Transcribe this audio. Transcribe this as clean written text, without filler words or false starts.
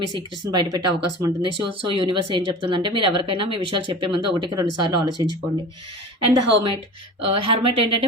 మీ సీక్రెట్స్ని బయటపెట్టే అవకాశం ఉంటుంది. So universe ఏం చెప్తుందంటే మీరు ఎవరికైనా మీ విషయాలు చెప్పే ముందు ఒకటికి రెండు సార్లు ఆలోచించుకోండి. And the hermit ఏంటంటే